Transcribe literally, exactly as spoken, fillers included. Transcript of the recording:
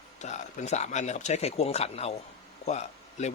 จะเป็น สาม อันนะครับ ใช้ไขควงขันเอาว่าเร็ว